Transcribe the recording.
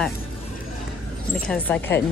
Because I couldn't.